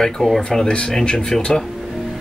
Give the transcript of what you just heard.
Racor in front of this engine filter.